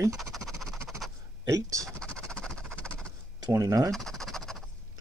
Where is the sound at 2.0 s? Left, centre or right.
Centre.